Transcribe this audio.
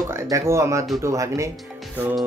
দেখো আমার দুটো ভাগ্নে, তো।